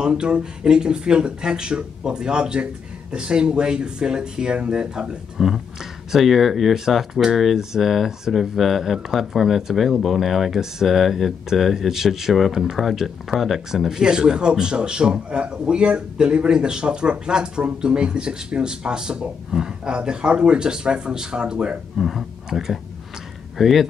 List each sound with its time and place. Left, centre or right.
0.0 s speech: right
5.4 s speech: centre
21.9 s speech: centre